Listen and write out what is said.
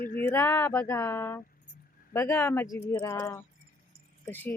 विरा बघा, बघा माझी विरा कशी.